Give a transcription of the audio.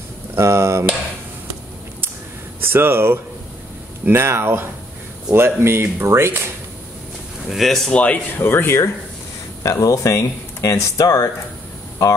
So now let me break this light over here, that little thing, and start our